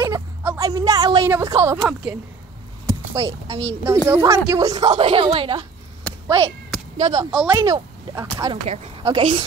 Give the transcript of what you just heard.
I mean, that Elena was called a pumpkin. Wait, I mean, no, the pumpkin was called Elena. Wait, no, the Elena. Oh, I don't care. Okay.